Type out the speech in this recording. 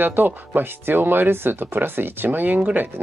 だと、必要マイル数とプラス1万円ぐらいでね。